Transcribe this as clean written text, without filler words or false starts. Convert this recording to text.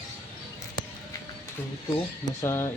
So ito, nasa